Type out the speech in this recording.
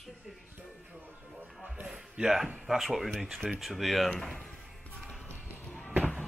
This is the sort of drawers I want, like this. Yeah, that's what we need to do to the.